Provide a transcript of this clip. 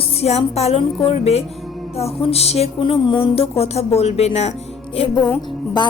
সিয়াম পালন করবে তখন সে কোনো মন্দ কথা বলবে না এবং।